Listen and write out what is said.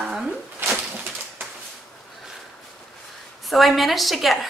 So I managed to get